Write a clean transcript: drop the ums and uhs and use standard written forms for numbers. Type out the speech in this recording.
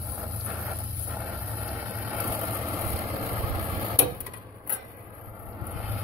(no speech)